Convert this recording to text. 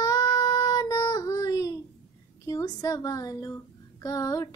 ना हुई, क्यों सवालों का।